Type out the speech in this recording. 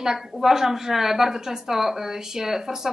Jednak uważam, że bardzo często się forsowało.